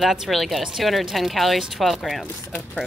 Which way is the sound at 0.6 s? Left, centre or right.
Centre.